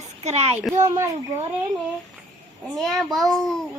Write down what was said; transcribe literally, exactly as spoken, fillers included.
Subscribe. જો અમારું ઘર હે ને, અને આ બહુ.